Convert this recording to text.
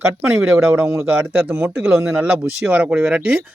Cut பண்ணி விட விட விட உங்களுக்கு அடுத்தடுத்த மொட்டுக்கள் வந்து நல்லா புஷ்ஷியாக வரக்கூடிய வெரைட்டி.